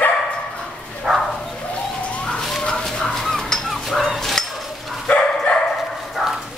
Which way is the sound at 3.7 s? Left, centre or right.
Centre.